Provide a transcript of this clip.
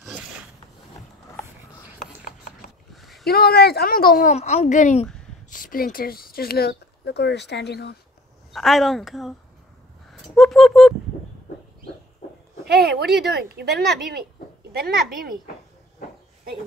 You know what, guys? I'm going to go home. I'm getting splinters. Just look. Look where we're standing on. I don't care. Whoop, whoop, whoop. Hey, what are you doing? You better not beat me. You better not beat me. Hey,